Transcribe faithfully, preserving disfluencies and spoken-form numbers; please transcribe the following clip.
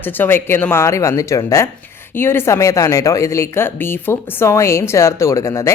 പച്ചച്ചുവയൊക്കെ ഒന്ന് മാറി വന്നിട്ടുണ്ട്. ഈ ഒരു സമയത്താണ് കേട്ടോ ഇതിലേക്ക് ബീഫും സോയയും ചേർത്ത് കൊടുക്കുന്നത്.